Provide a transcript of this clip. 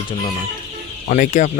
জন্য নয়। অনেকে আপনার।